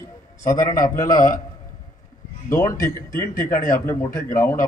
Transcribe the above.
साधारण आपल्याला 2-3 ठिकाणी आपले मोठे ग्राउंड.